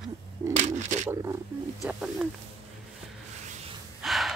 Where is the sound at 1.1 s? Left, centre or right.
Centre.